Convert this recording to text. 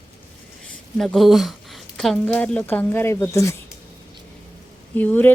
నాకు కంగారులో కంగారు అయిపోతుంది. ఈ ఊరే.